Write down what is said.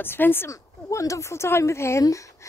Spend some wonderful time with him.